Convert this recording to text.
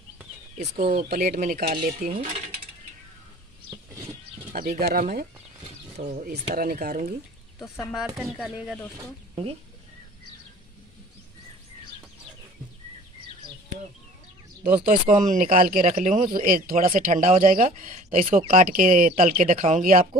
इसको प्लेट में निकाल लेती हूँ। अभी गर्म है तो इस तरह निकालूंगी। तो संभाल कर निकालिएगा दोस्तों। दोस्तों इसको हम निकाल के रख ली हूँ, तो ये थोड़ा सा ठंडा हो जाएगा तो इसको काट के तल के दिखाऊंगी आपको।